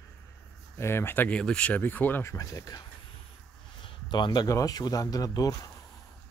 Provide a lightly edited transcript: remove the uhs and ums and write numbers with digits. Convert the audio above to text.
محتاج يضيف شبابيك فوق؟ لا مش محتاج. طبعا ده جراج، وده عندنا الدور.